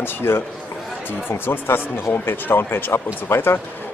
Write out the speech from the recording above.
Hier die Funktionstasten, Homepage, Down, Page Up und so weiter.